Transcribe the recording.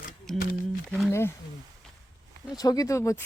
됐네. 저기도 뭐.